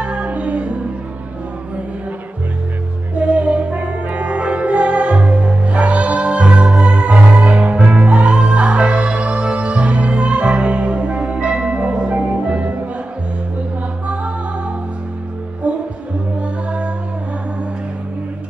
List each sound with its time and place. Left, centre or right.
0.0 s music: right
3.2 s music: right
14.0 s music: right
15.6 s music: right